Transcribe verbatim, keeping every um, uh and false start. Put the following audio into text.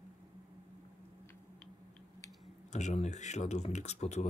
Żadnych śladów milk spotów.